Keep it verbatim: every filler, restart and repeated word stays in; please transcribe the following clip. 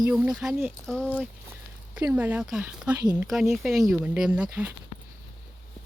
ยุงนะคะนี่ โอ้ย ขึ้นมาแล้วค่ะก้อนหินก้อนนี้ก็ยังอยู่เหมือนเดิมนะคะ